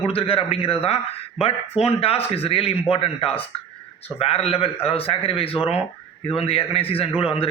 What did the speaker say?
கொடுத்துருக்காரு அப்படிங்கிறது தான். But phone task is really important task. So வேறு லெவல். அதாவது சாக்ரிஃபைஸ் வரும். இது வந்து ஏற்கனவே சீசன் 2ல்.